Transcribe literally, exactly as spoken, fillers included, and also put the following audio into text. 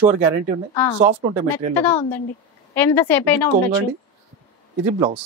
Sure guarantee ఉన్నాయి. ఆ, soft ఉంటాయి మెటీరియల్. మెత్తగా ఉందండి, ఎంతసేపు అయినా ఉండొచ్చు. కొంగండి, ఇది బ్లౌజ్.